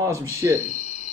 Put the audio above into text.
Awesome shit.